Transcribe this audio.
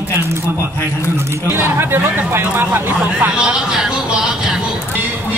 กันความปลอดภัยทางถนนนี้ก็ นี่นะครับเดี๋ยวรถจะปล่อยออกมาฝั่งนี้สองฝั่ง รอรับแจกลูกรอรับแจกลูกมี